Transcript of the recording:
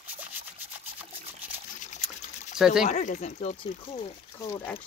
So I think the water doesn't feel too cold actually.